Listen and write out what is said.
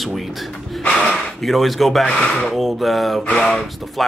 Sweet. You can always go back into the old vlogs, the